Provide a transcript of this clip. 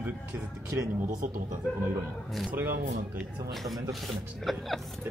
部削って綺麗に戻そうと思ったんですよ、この色に。それがもうなんかいつの間にか面倒くさくなっちゃって。で。